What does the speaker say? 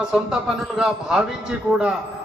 సొంత పనులుగా భావించి కూడా.